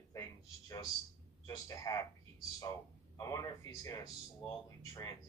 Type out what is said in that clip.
Things just to have peace. So I wonder if he's going to slowly transition.